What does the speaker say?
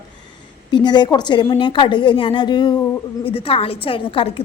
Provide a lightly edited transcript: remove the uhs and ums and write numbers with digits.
പിന്നെ അതേ കുറച്ച് നേരം മുന്നേ കടുക് ഞാനൊരു ഇത് താളിച്ചായിരുന്നു, കറിക്ക്.